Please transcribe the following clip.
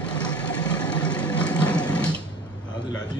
هذه العجينة.